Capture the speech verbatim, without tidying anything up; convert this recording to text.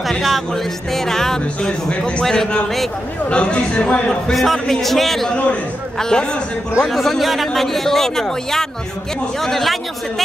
Cargábamos la estera antes, como era el colegio. Profesor Michel, a la, ¿Cuántos a la señora María Elena Moyanos, que yo del año setenta.